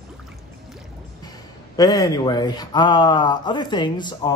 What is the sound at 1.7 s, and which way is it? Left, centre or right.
Speech, centre.